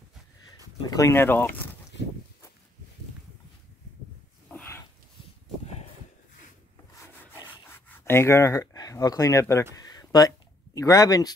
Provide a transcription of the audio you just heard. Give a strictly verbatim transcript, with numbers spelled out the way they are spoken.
Let me clean that off. I ain't gonna hurt. I'll clean that better. But you grab and